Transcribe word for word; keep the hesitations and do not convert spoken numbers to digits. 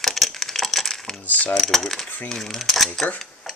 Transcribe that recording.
Inside the whipped cream maker.